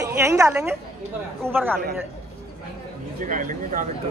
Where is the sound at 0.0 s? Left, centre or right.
Centre.